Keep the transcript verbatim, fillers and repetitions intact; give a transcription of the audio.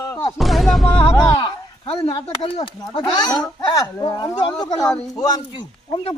કશું નહીં લા મારા હાકા. ખાલી નાટક કર્યું. હા. આમ તો આમ તો કર્યું. હું આમ થયું? આમ તો.